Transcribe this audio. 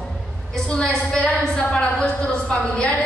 Es una esperanza para nuestros familiares.